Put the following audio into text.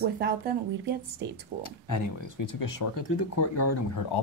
Without them, we'd be at state school. Anyways, we took a shortcut through the courtyard and we heard all